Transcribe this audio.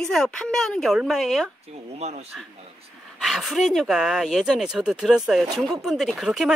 여기서 판매하는 게 얼마예요? 지금 5만 원씩 나가고 있습니다. 아, 후레뉴가 예전에 저도 들었어요. 중국 분들이 그렇게 많이.